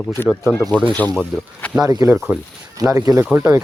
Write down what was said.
পুষ্টির অত্যন্ত প্রোটিন সমৃদ্ধ। নারিকেলের খোল, নারিকেলের খোলটাও।